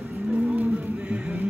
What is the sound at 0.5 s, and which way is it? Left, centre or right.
Music, right.